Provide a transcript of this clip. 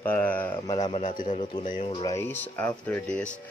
Para malaman natin na luto na yung rice. After this,